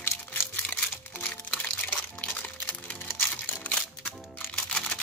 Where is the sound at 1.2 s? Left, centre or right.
Left.